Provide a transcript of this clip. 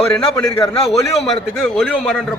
அவர் என்ன பண்ணிருக்காருன்னா, ஒலிவ மரத்துக்கு ஒலிவ மரம்ன்ற